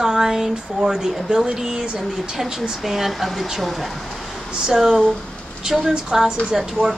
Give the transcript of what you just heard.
Designed for the abilities and the attention span of the children. So children's classes at Torah.